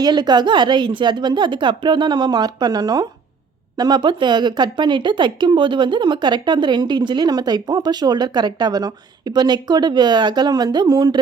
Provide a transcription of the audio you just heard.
தையலுக்காக 1/2 inch, அது வந்து அதுக்கப்புறம் தான் நம்ம மார்க் பண்ணணும். நம்ம அப்போ கட் பண்ணிவிட்டு தைக்கும்போது வந்து நம்ம கரெக்டாக அந்த 2 இன்ச்சுலேயே நம்ம தைப்போம். அப்போ ஷோல்டர் கரெக்டாக வரும். இப்போ நெக்கோட அகலம் வந்து 3.